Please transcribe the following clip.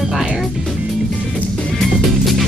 Fire.